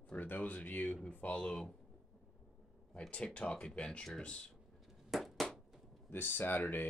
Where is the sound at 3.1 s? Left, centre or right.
Left.